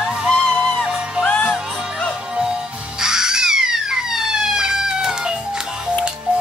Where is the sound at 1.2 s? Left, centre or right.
Left.